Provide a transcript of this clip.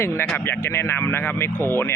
หนึ่งนะครับ อยากจะแนะนำนะครับไมโครเนี่ย